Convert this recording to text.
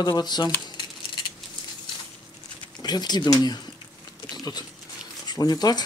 При откидывании. Тут пошло не так.